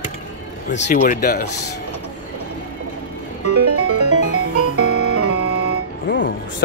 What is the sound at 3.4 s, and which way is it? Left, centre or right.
Music, right.